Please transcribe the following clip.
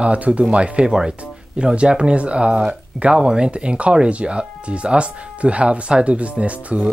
To do my favorite. You know, Japanese government encourages us to have side business to